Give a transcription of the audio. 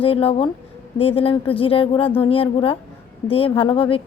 লবণ দিয়ে দিলাম, একটু জিরার গুঁড়া, ধনিয়ার গুঁড়া দিয়ে ভালোভাবে।